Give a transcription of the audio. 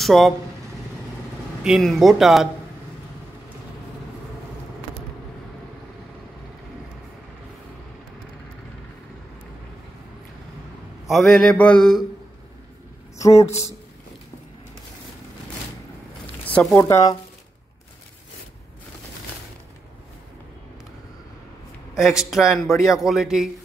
Shop in Botad. Available fruits, sapota, extra and badhiya quality.